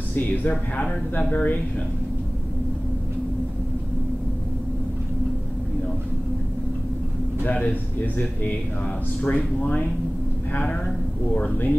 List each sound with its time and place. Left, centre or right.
0.1 s a man's voice: left
7.4 s a man's voice: left